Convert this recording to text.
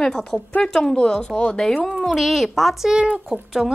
다 덮을 정도여서 내용물이 빠질 걱정은